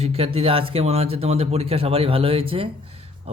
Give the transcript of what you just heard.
শিক্ষার্থীরা, আজকে মনে হচ্ছে তোমাদের পরীক্ষা সবারই ভালো হয়েছে।